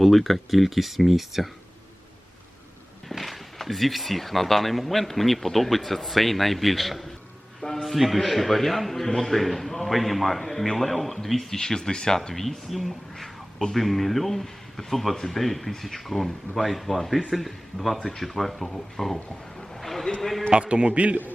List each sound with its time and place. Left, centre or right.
0.0 s speech: centre
3.1 s speech: centre
11.5 s speech: centre
12.3 s a man's voice: centre
20.5 s a man's voice: right